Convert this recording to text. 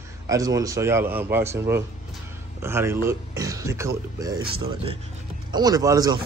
I just wanted to show y'all the unboxing, bro. How they look. They come with the bag and stuff like that. I wonder if all this gonna